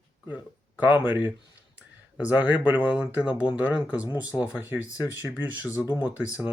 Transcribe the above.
камері. Загибель Валентина Бондаренка змусила фахівців ще більше задуматися.